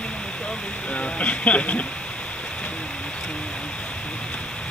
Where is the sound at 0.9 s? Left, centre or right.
Left.